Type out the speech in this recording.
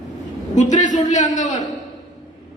कुत्रे सोडले अंगावर.